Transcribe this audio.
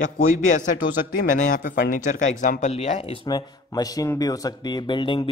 या कोई भी एसेट हो सकती है। मैंने यहाँ पे फर्नीचर का एग्जांपल लिया है, इसमें मशीन भी हो सकती है, बिल्डिंग भी।